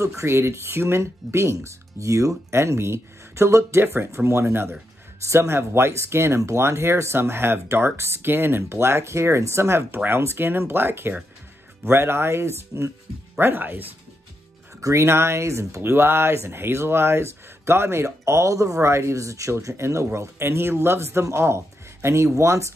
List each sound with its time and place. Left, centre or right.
0.0 s speech: right
2.5 s speech: right
5.2 s speech: right
13.4 s speech: right
14.8 s speech: right
15.8 s speech: right